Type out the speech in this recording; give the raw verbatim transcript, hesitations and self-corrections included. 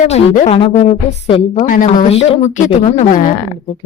வந்து பணவரவு, செல்வம், நம்ம வந்து முக்கியத்துவம் நம்ம. உங்களுக்கு.